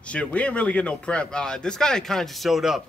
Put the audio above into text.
Shit, we ain't really get no prep. This guy kind of just showed up.